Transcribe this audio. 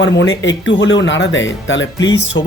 মনে একটু হলেও নাড়া দেয়, তাহলে প্লিজ।